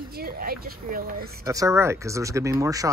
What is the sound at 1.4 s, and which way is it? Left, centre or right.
Speech, centre.